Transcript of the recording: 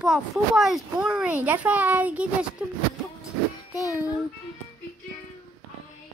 Football is boring. That's why I get this stupid thing.